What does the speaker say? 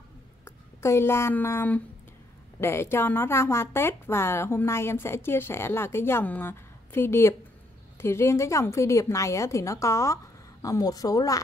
Cây lan để cho nó ra hoa Tết, và hôm nay em sẽ chia sẻ là cái dòng phi điệp. Thì riêng cái dòng phi điệp này á, thì nó có một số loại.